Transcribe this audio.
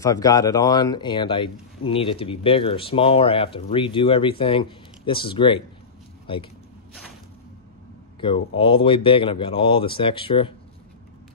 If I've got it on and I need it to be bigger or smaller, I have to redo everything. This is great. Like, go all the way big and I've got all this extra.